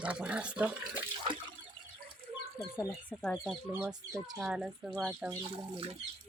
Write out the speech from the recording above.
पण असतो. तर चला, सकाळचं आपलं मस्त छान असं वातावरण झालेलं आहे.